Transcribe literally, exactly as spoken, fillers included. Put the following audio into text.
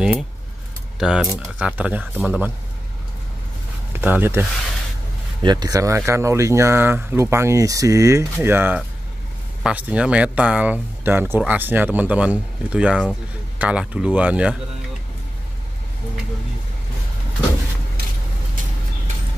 Ini dan karternya teman-teman, kita lihat ya. Ya dikarenakan olinya lupa ngisi ya, pastinya metal dan kurasnya teman-teman itu yang kalah duluan ya.